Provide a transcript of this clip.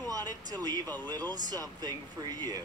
Wanted to leave a little something for you.